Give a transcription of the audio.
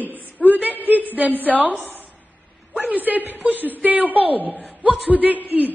Will they eat themselves? When you say people should stay home, what will they eat?